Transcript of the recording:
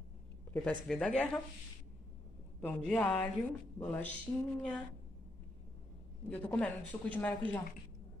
Porque parece que veio da guerra. Pão de alho, bolachinha. E eu tô comendo um suco de maracujá.